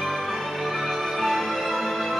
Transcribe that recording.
(no speech)